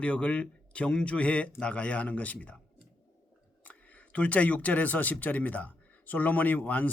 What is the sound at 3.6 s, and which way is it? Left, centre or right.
Speech, left.